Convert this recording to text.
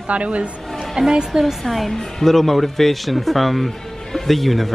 Thought it was a nice little sign. Little motivation from the universe.